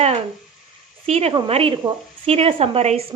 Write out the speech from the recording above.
சீரகம் மாதிரி இருக்கும், சீரக சம்பா ரைஸ்.